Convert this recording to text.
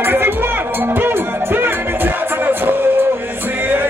One, two, three.